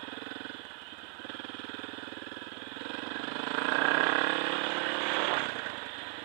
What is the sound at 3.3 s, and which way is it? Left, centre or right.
Vehicle, centre.